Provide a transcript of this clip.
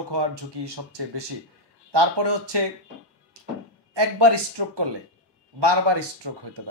হওয়ার ঝুঁকি সবচেয়ে বেশি। তারপরে হচ্ছে একবার স্ট্রোক করলে বারবার স্ট্রোক হতে পারে।